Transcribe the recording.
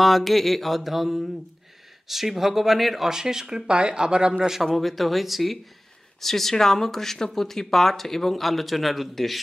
আগে এ অধম। শ্রী ভগবানের অশেষ কৃপায় আবার আমরা সমবেত হয়েছি শ্রী শ্রী রামকৃষ্ণ পুঁথি পাঠ এবং আলোচনার উদ্দেশ্যে।